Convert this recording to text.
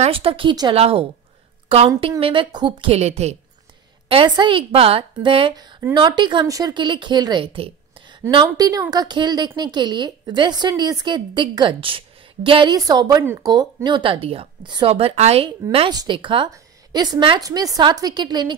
Match तक ही चला हो, काउंटिंग में वह खूब खेले थे। ऐसा एक बार वह नॉटिंघमशायर के लिए खेल रहे थे। नाउटी ने उनका खेल देखने के लिए वेस्ट इंडीज के दिग्गज गैरी सॉबर को न्योता दिया। सॉबर आए, मैच देखा। इस मैच में 7 विकेट लेने